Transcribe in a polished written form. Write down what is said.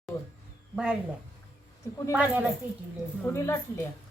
बाहेरल्या. ती कुणी पाण्याला लाटल्या? पेटवले. कुणी लाटल्या?